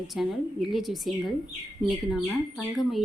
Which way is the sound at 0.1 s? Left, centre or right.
Centre.